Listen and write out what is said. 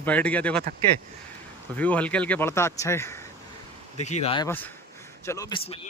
बैठ गया देखो थक के, व्यू हल्के हल्के बढ़ता अच्छा है, दिख ही रहा है बस। चलो बिस्मिल्लाह।